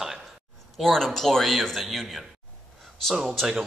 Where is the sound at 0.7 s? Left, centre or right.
Centre.